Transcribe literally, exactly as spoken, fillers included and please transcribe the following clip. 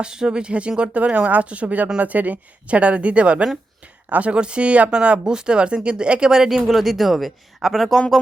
আটশো piece hatching করতে পারবেন এবং আটশো পিস আপনারা ছেড়ে ছেটারে দিতে পারবেন। আশা করছি আপনারা বুঝতে পারছেন, কিন্তু একেবারে ডিমগুলো দিতে হবে। আপনারা কম কম।